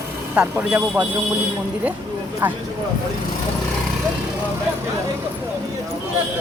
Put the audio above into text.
তারপরে যাব বজরংবলীর মন্দিরে। আয়।